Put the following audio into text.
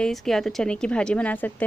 इसकी या तो चने की भाजी बना सकते हैं।